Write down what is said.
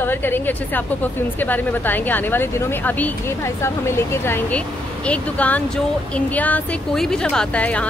Cover करेंगे अच्छे से, आपको परफ्यूम्स के बारे में बताएंगे आने वाले दिनों में। अभी ये भाई साहब हमें लेके जाएंगे एक दुकान जो इंडिया से कोई भी जब आता है यहाँ।